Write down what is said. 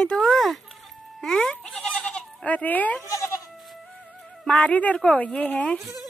तू हैं? अरे मारी तेरे को ये है।